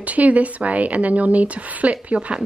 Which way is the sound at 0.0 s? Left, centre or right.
Right.